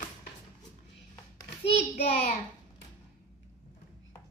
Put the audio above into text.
Sit there.